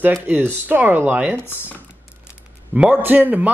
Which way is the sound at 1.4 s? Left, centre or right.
Left.